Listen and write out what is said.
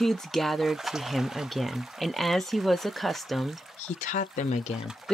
Gathered to him again, and as he was accustomed, he taught them again.